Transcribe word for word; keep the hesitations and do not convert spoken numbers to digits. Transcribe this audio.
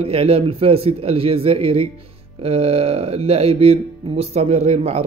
الإعلام الفاسد الجزائري. آه، اللاعبين مستمرين مع.